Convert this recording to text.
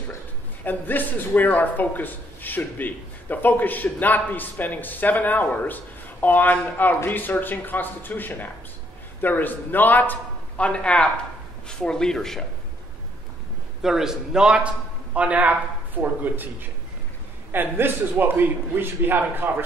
And this is where our focus should be. The focus should not be spending 7 hours on researching Constitution apps. There is not an app for leadership. There is not an app for good teaching. And this is what we should be having conversations.